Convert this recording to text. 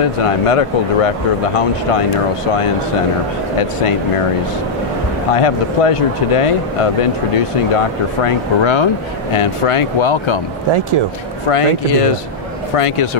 And I'm medical director of the Hauenstein Neuroscience Center at St. Mary's. I have the pleasure today of introducing Dr. Frank Barone. And Frank, welcome. Thank you. Frank is a